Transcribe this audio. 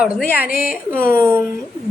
അവിടുന്ന് ഞാൻ.